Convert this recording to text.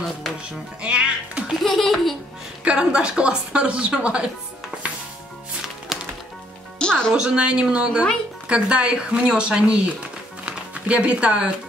Нас больше. Карандаш классно разжимается. Мороженое немного. Когда их мнешь, они приобретают